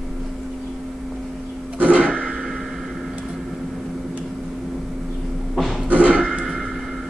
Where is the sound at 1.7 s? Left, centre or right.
Right.